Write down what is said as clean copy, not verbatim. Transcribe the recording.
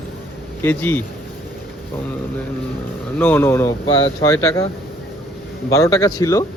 KG? No no no, 6 টাকা, 12 টাকা ছিল।